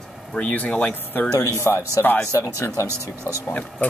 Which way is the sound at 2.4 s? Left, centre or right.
Left.